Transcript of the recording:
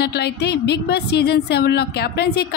Big boss season 7లో captaincy.